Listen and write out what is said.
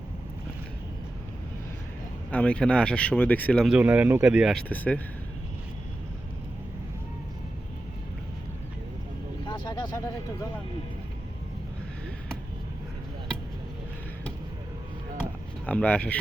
আমি এখানে আসার সময় দেখছিলাম যে ওনারা নৌকা দিয়ে আসতেছে। আমরা আসার।